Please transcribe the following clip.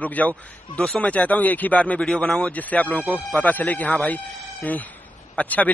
रुक जाओ। दोस्तों मैं चाहता हूँ एक ही बार में वीडियो बनाऊँ जिससे आप लोगों को पता चले कि हाँ भाई अच्छा भी।